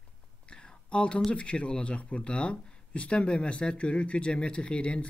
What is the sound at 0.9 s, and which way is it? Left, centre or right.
Speech, left.